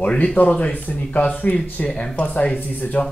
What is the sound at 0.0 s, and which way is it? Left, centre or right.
Speech, left.